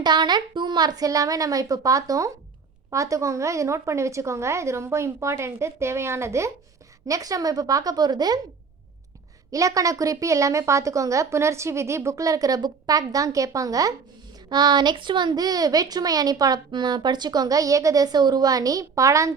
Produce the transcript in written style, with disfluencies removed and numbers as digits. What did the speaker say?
2 marks எல்லாமே நம்ம இப்போ பார்த்தோம். பார்த்துக்கோங்க, இது நோட் பண்ணி வச்சுக்கோங்க, இது ரொம்ப இம்பார்ட்டண்ட்டு, தேவையானது. நெக்ஸ்ட் நம்ம இப்போ பார்க்க போகிறது இலக்கண குறிப்பு எல்லாமே பார்த்துக்கோங்க. புணர்ச்சி விதி புக்கில் இருக்கிற புக் பேக் தான் கேட்பாங்க. நெக்ஸ்ட் வந்து வேற்றுமை அணி படிச்சுக்கோங்க. ஏகதேச உருவ அணி,